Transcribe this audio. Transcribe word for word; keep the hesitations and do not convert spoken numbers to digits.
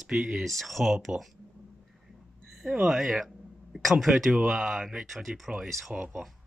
Speed is horrible. Well, yeah, compared to uh, Mate twenty Pro, is horrible.